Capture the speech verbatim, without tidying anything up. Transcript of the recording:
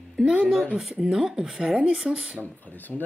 Non, non, on fait, non, on fait à la naissance. Non, mais on fera des sondages.